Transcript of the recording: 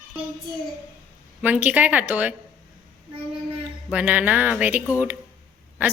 Monkey काय खातोय? Banana. Very good.